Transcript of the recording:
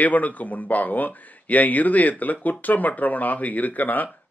தேவனுக்கு முன்பாகவும் என் இருதயத்துல குற்றமற்றவனாக இருக்க நான்.